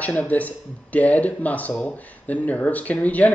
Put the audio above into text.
Of this dead muscle, the nerves can regenerate.